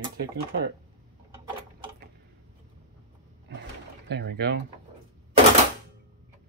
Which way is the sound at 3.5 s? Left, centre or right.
Right.